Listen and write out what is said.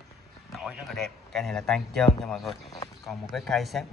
Nổi rất là đẹp. Cây này là tan trơn nha mọi người. Còn một cái cây sát.